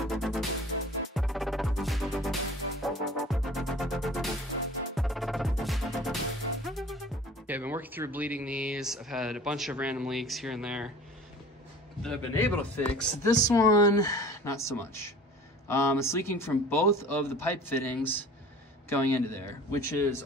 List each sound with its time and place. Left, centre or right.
0.0 s music: centre
7.4 s speech: centre
12.0 s speech: centre